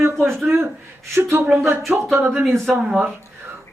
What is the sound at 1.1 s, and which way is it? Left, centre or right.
Speech, right.